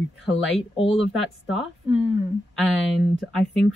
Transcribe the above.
collate all of that stuff. And I think